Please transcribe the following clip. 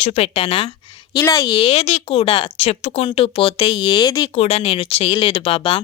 పెట్టానా? ఇలా ఏది కూడా చెప్పుకుంటూ పోతే ఏది కూడా నేను చేయలేదు బాబా.